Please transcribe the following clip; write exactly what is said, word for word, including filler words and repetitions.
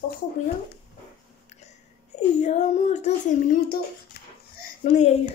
Ojo, cuidado. Y llevamos doce minutos. No me digáis.